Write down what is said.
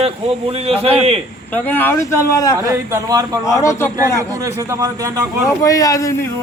ખૂબ ભૂલી જશે એ. સગન આવડી તલવાર રાખે. અરે, એ તલવાર બલવાર બધું આવડો ચપ્પલ ક્યાં જતું રહેશે, તમારે ધ્યાન રાખવાનું. ભાઈ, આજની.